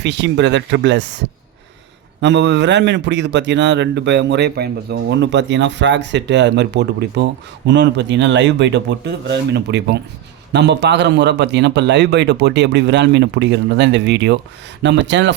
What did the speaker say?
Fishing brother triple S. நம்ம விரால் மீன் பிடிக்கிறது பார்த்தீங்கன்னா ரெண்டு முறையை பயன்படுத்துவோம். ஒன்று பார்த்தீங்கன்னா ஃப்ராக் செட்டு அது மாதிரி போட்டு பிடிப்போம். இன்னொன்று பார்த்தீங்கன்னா லைவ் பைட்டை போட்டு விரால் மீனை பிடிப்போம். நம்ம பார்க்குற முறை பார்த்தீங்கன்னா இப்போ லைவ் பைட்டை போட்டு எப்படி விரால் மீனை பிடிக்கிறதுன்றது தான் இந்த வீடியோ. நம்ம சேனலை.